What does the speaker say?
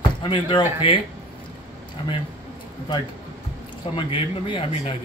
I mean, they're okay. I mean, if someone gave them to me, I mean, I'd